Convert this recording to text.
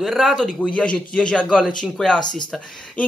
Errato, di cui 10 a gol e 5 assist in